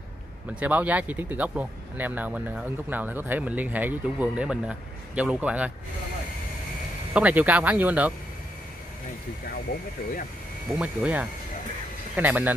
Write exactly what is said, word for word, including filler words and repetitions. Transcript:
Mình sẽ báo giá chi tiết từ gốc luôn. Anh em nào mình ưng gốc nào thì có thể mình liên hệ với chủ vườn để mình giao lưu các bạn ơi. Gốc này chiều cao khoảng nhiêu anh được? Này chiều cao bốn mét rưỡi anh. bốn mét rưỡi à. Cái này mình.